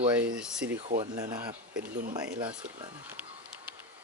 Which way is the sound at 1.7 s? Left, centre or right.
Right.